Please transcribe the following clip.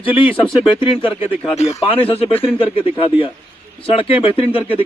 बिजली सबसे बेहतरीन करके दिखा दिया, पानी सबसे बेहतरीन करके दिखा दिया, सड़कें बेहतरीन करके।